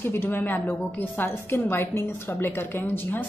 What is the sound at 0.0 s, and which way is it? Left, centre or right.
A woman's voice, left.